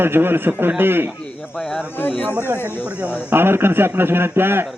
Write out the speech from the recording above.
जुगल सुकोंडी अमर कनसे आपणास विनंती आहे.